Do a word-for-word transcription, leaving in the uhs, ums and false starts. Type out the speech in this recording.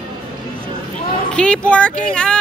Keep working up.